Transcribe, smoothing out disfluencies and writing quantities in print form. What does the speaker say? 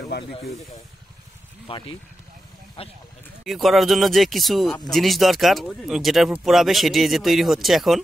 Barbecue party করার জন্য যে কিছু জিনিস দরকার, যেটার উপর পোড়াবে সেটি যে তৈরি হচ্ছে এখন।